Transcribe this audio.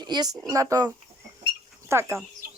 Jest na to taka.